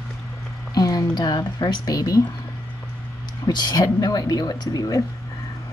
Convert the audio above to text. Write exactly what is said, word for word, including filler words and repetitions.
And uh, the first baby, which she had no idea what to do with.